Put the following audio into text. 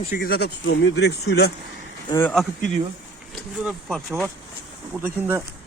Bu şekilde zaten tutulamıyor. Direkt suyla akıp gidiyor. Burada da bir parça var. Buradakini de.